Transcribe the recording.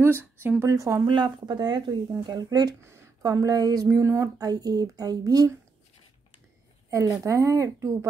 Simple formula आपको पता है, तो you can calculate. Formula is mu naught I A I B, L आता है 2 pi।